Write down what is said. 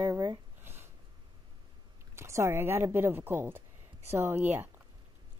Server. Sorry, I got a bit of a cold. So yeah.